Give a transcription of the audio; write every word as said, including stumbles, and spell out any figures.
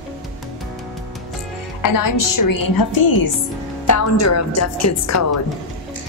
And I'm Shireen Hafiz, founder of Deaf Kids Code.